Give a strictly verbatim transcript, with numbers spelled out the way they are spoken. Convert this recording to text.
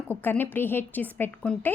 కుక్కర్ని pre heat చేసి పెట్టుకుంటే.